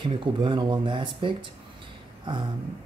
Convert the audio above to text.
Chemical burn along the aspect.